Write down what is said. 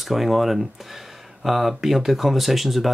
Going on and being able to have conversations about.